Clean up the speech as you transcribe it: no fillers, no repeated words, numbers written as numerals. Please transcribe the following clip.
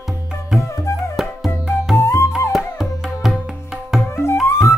(no speech)